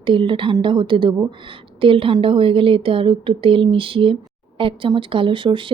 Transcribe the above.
তেলটা ঠান্ডা হতে দেবো। তেল ঠান্ডা হয়ে গেলে এতে আরও একটু তেল মিশিয়ে 1 চামচ কালো সর্ষে।